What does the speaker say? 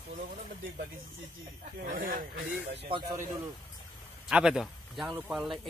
Tolong ngono mending bagi siji. Di sponsori dulu. Apa tuh? Jangan lupa like.